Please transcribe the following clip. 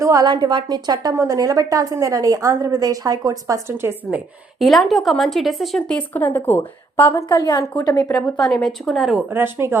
అలాంటి వాటిని చట్టం ముందు నిలబెట్టాల్సిందేనని ఆంధ్రప్రదేశ్ హైకోర్టు స్పష్టం చేసింది. ఇలాంటి ఒక మంచి డెసిషన్ తీసుకున్నందుకు పవన్ కళ్యాణ్ కూటమి ప్రభుత్వాన్ని మెచ్చుకున్నారు రష్మి.